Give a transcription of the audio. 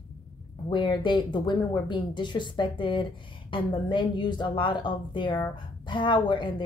where the women were being disrespected and the men used a lot of their power and